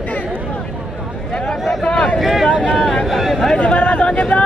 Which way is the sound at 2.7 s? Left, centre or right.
Centre.